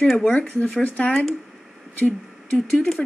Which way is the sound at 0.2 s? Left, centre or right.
Left.